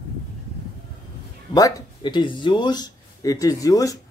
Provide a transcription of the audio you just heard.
But it is used.